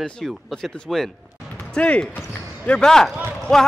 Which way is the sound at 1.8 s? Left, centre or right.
Centre.